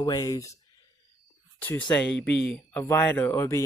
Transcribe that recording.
Ways to say be a writer or be